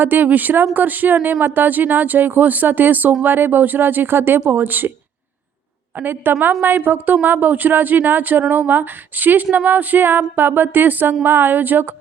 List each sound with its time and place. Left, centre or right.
0.0 s speech: right
6.0 s speech: right